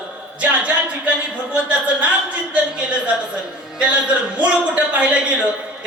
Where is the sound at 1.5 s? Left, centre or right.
Centre.